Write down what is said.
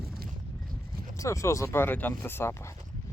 Це все забереть антисапа.